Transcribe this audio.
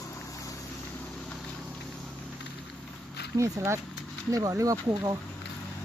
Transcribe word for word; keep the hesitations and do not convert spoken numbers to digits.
มีสลักเลยบอกเรียกว่าผูกเอา